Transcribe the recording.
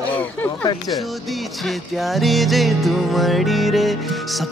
Perfect છે. શોધી છે ત્યારે જે તું મળી રે.